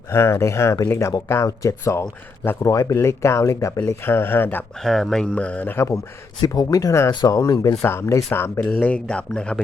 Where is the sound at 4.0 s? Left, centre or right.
Left.